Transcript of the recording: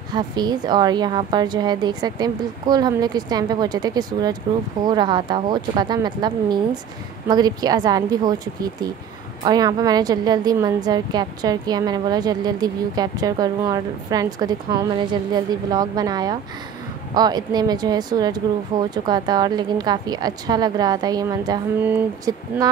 हफीज़। और यहाँ पर जो है देख सकते हैं बिल्कुल हम लोग इस टाइम पे पहुँचे थे कि सूरज ग़ुरूब हो रहा था, हो चुका था, मतलब मीन्स मगरिब की अज़ान भी हो चुकी थी। और यहाँ पर मैंने जल्दी जल्दी मंज़र कैप्चर किया, मैंने बोला जल्दी जल्दी व्यू कैप्चर करूँ और फ्रेंड्स को दिखाऊँ। मैंने जल्दी जल्दी व्लॉग बनाया और इतने में जो है सूरज ग़ुरूब हो चुका था और लेकिन काफ़ी अच्छा लग रहा था ये मंज़र। हम जितना।